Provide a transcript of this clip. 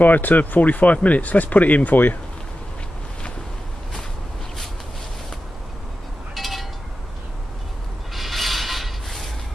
5 to 45 minutes. Let's put it in for you.